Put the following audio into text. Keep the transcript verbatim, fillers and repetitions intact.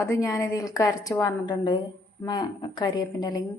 അത് ഞാനിതിൽ അരച്ച് പറഞ്ഞിട്ടുണ്ട്. കരിവേപ്പിന്റെ ഇലയും.